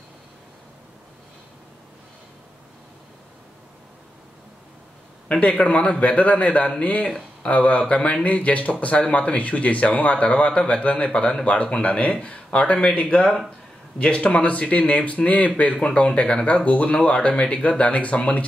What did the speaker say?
అంటే ఇక్కడ మనం వెదర్ అనే దాన్ని కమాండ్ని జస్ట్ ఒక్కసారి మాత్రం ఇష్యూ చేసాము. ఆ తర్వాత వెదర్ అనే పదాన్ని వాడకుండానే ఆటోమేటిక్గా జస్ట్ మన సిటీ నేమ్స్ని పేర్కొంటూ ఉంటే కనుక గూగుల్ now ఆటోమేటిక్గా దానికి సంబంధించిన